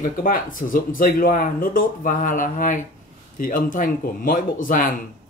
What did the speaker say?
Và các bạn sử dụng dây loa Nordost Valhalla 2 thì âm thanh của mọi bộ dàn.